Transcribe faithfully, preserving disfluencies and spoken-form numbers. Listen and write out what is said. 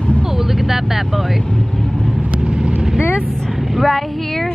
Oh, look at that bad boy. This right here.